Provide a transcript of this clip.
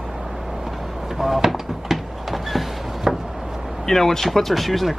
Wow. You know, when she puts her shoes in the